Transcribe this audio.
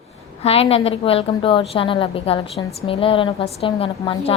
Hi అండి అందరికీ, welcome to our channel Abhi Collections. మీలో ఎవరైనా ఫస్ట్ టైం కనుక మన ఛానల్